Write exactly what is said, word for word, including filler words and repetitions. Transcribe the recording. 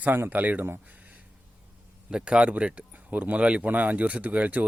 அரசாங்கம் தலையிடணும். இந்த கார்பரேட் ஒரு முதலாளி போனால் அஞ்சு வருஷத்துக்கு கழிச்சு.